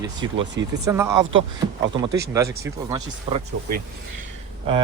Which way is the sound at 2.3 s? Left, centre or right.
Centre.